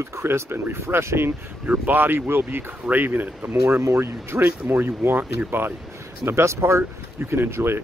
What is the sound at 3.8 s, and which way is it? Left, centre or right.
Speech, right.